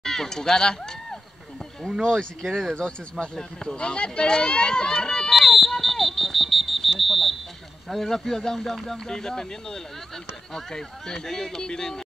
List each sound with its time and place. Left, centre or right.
0.0 s speech: centre
2.4 s speech: centre
5.4 s smoke detector: centre
7.0 s a sound: centre
7.9 s speech: centre